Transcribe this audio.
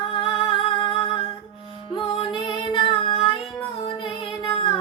মনে নাই, মনে।